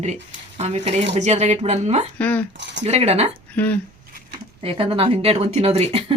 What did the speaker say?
ಆಮೇಲೆ ಕಡೆ ಬಜ್ಜಿ ಅದ್ರಾಗ ಇಟ್ಬಿಡಣ. ಇದ್ರಾಗ ಇಡಣ. ಯಾಕಂದ್ರೆ ನಾವು ಹಿಂಗೆ ಇಟ್ಕೊಂಡು ತಿನ್ನೋದ್ರಿ.